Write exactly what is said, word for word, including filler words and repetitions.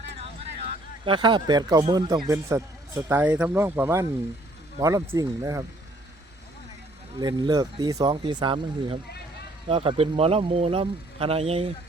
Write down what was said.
ราคาแปดเก้าหมื่นต้องเป็นสสไตล์ทำนองประมาณหมอลำซิ่งนะครับ เล่นเลิกตีสองตีสามนั่นคือครับ แล้วก็เป็นหมอลำโมลำคณะใหญ่